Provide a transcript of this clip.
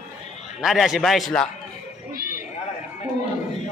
Nada si Vice la.